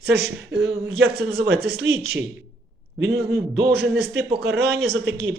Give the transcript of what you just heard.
Це ж, як це називається? Слідчий. Він должен нести покарання за такі.